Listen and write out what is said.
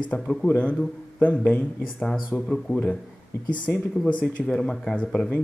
Está procurando também está à sua procura e que sempre que você tiver uma casa para vender,